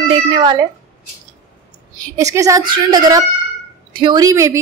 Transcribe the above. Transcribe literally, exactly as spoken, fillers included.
देखने वाले। इसके साथ स्टूडेंट अगर आप थ्योरी में भी।